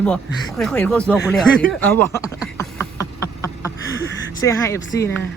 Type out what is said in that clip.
บ่ค่อยๆเห็นความสวยกูแล้วดิ เอาบอก Say hi FC นะ.